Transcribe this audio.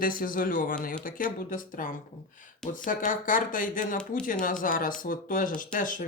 Десь ізольований. Отаке буде з Трампом. От така карта йде на Путіна зараз, от теж, те, що.